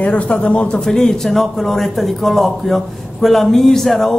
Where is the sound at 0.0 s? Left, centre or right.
Left.